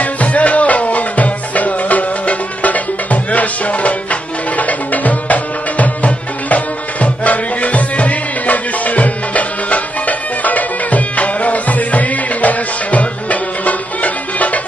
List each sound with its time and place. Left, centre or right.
0.0 s music: left